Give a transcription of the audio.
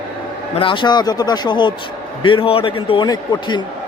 মানে আসা যতটা সহজ, বের হওয়াটা কিন্তু অনেক কঠিন।